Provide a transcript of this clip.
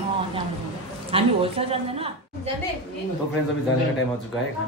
तो फ्रेंड्स अभी जाने का टाइम आ चुका है।